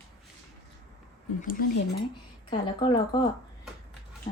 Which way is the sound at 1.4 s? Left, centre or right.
Left.